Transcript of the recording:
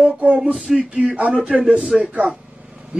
Omusiki anotendeseka.